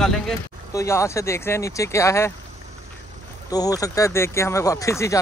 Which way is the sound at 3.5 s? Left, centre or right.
Centre.